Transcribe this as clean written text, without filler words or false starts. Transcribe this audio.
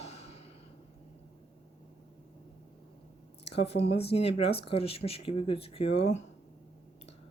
Kafamız yine biraz karışmış gibi gözüküyor.